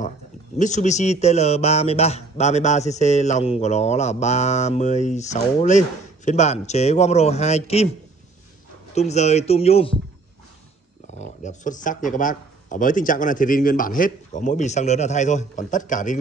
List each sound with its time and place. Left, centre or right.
0.6 s a man's voice: left
8.9 s a man's voice: left
11.1 s a man's voice: left